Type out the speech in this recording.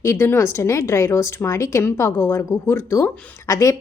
ಇದನ್ನು ಅಷ್ಟೇ dry roast ಮಾಡಿ ಕೆಂಪಾಗೋವರೆಗೂ ಹುರಿದು ಅದೇ.